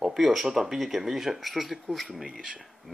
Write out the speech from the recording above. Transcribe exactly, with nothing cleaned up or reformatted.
Ο οποίος όταν πήγε και μίλησε, στους δικούς του μίλησε.